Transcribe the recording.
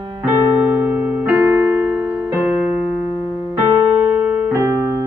(no speech)